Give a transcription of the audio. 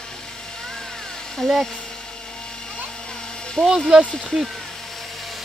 Alex, pose là ce truc.